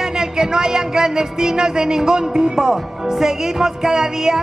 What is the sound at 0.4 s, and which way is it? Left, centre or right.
Speech, right.